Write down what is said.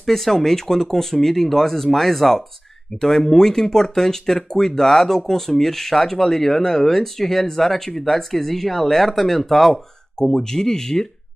Especialmente quando consumido em doses mais altas. Então é muito importante ter cuidado ao consumir chá de valeriana antes de realizar atividades que exigem alerta mental, como dirigir.